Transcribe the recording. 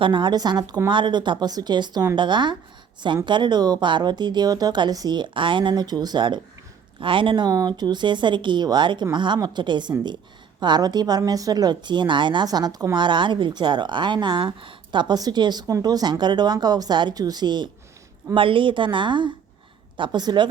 ఒకనాడు సనత్కుమారుడు తపస్సు చేస్తూ ఉండగా శంకరుడు పార్వతీదేవితో కలిసి ఆయనను చూశాడు. ఆయనను చూసేసరికి వారికి మహా ముచ్చటేసింది. పార్వతీ పరమేశ్వరులు వచ్చి నాయనా సనత్కుమారా అని పిలిచారు. ఆయన తపస్సు చేసుకుంటూ శంకరుడి వంక ఒకసారి చూసి మళ్ళీ తన తపస్సులో.